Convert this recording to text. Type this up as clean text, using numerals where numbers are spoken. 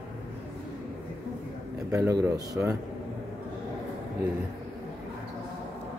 È bello grosso, eh? Vedete?